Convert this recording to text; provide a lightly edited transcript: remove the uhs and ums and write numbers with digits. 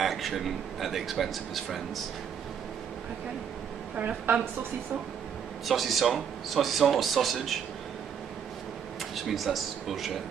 Action at the expense of his friends. Okay, fair enough. Saucisson? Saucisson? Saucisson or sausage? Which means that's bullshit.